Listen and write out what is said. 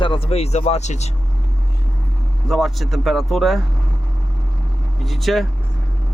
Teraz wyjść, zobaczyć. Zobaczcie temperaturę. Widzicie?